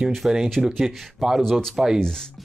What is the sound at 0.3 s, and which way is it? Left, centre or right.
Speech, centre.